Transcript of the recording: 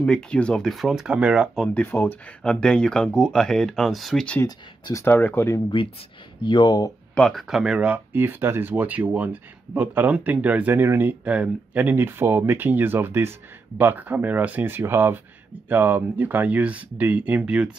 Make use of the front camera on default, and then you can go ahead and switch it to start recording with your back camera if that is what you want. But I don't think there is any need for making use of this back camera, since you can use the inbuilt.